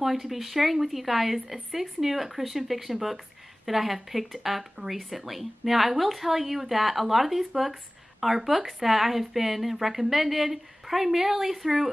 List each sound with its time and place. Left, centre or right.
0.0 s speech: centre